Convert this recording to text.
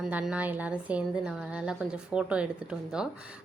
அந்த அண்ணா எல்லோரும் சேர்ந்து நாங்கள் நல்லா கொஞ்சம் ஃபோட்டோ எடுத்துகிட்டு வந்தோம்.